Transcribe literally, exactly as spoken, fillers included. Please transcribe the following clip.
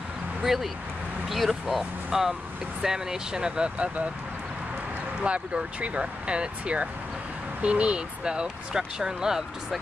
Really beautiful um, examination of a, of a Labrador Retriever, and it's here. He needs, though, structure and love, just like